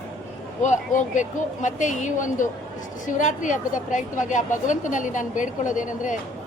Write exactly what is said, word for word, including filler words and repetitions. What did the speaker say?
ಹೋ- ಹೋಗ್ಬೇಕು. ಮತ್ತು ಈ ಒಂದು ಶಿವರಾತ್ರಿ ಹಬ್ಬದ ಪ್ರಯುಕ್ತವಾಗಿ ಆ ಭಗವಂತನಲ್ಲಿ ನಾನು ಬೇಡ್ಕೊಳ್ಳೋದೇನೆಂದರೆ.